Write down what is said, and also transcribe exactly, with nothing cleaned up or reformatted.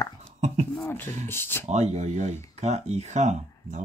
No oczywiście. Oj, oj, oj. K i H.